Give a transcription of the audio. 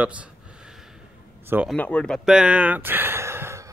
So I'm not worried about that.